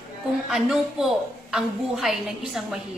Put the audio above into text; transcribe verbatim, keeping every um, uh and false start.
Kung ano po ang buhay ng isang mahirap.